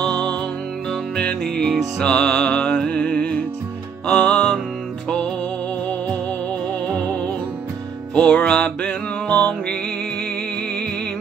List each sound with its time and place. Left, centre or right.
1.1 s music: centre
8.1 s music: centre